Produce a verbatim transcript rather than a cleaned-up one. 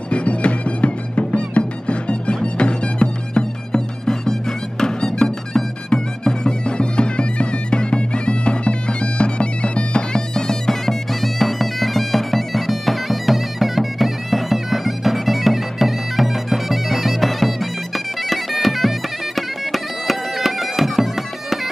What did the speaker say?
(no speech)